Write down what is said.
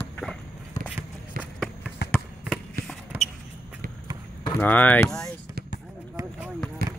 Nice.